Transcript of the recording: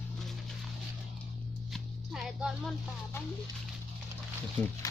ถ่ายตอนม่อนป่าบ้างดิ